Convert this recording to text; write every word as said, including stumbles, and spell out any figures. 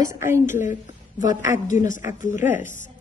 Dis eintlik wat ek doen as ek wil rus.